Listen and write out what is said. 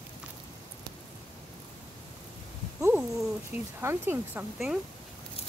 Ooh, she's hunting something.